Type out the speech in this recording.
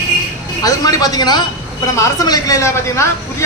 அதுக்கு முன்னாடி பார்த்தீங்கன்னா இப்போ நம்ம அரசமலை கிளையில் பார்த்தீங்கன்னா புதிய